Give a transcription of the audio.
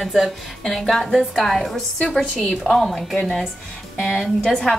And I got this guy, it was super cheap, oh my goodness. And he does have